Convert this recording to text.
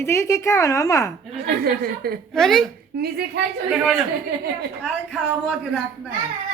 নিজেকে কেক খাওয়ানো মামা। আরে নিজে খাই চলে গেছে। আরে খাওয়াবো আগে, রাখ না।